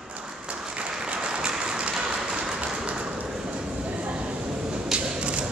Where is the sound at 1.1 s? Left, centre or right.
Right.